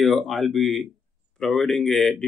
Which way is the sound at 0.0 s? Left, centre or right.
Centre.